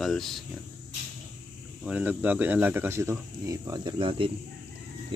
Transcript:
Yan. Wala nagbago ng alaga kasi to ni father natin.